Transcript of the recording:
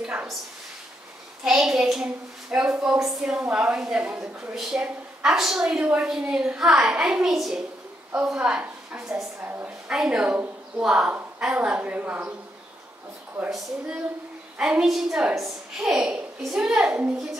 Comes. Hey, Caitlin, are folks still allowing them on the cruise ship? Actually, they're working in. Hi, I'm Michi. Oh, hi, I'm Tess Tyler. I know. Wow, I love your mom. Of course you do. I'm Michi Torres. Hey, is there that Nikita?